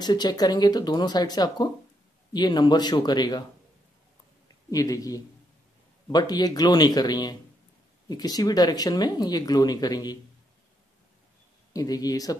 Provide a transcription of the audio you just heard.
से चेक करेंगे तो दोनों साइड से आपको ये नंबर शो करेगा, ये देखिए। बट ये ग्लो नहीं कर रही हैं, ये किसी भी डायरेक्शन में ये ग्लो नहीं करेंगी। ये देखिए, ये सब।